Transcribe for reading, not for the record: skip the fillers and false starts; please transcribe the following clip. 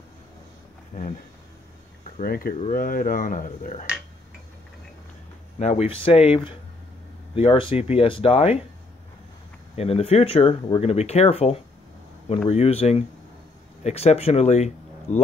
And crank it right on out of there. Now we've saved the RCPS die, and in the future we're going to be careful when we're using exceptionally